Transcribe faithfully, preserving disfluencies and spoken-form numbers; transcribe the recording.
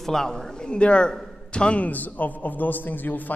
Flower. I mean, there are tons of, of those things you'll find.